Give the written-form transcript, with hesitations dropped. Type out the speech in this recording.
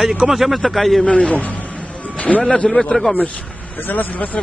¿Cómo se llama esta calle, mi amigo? No es la Silvestre Gómez. Esa es la Silvestre.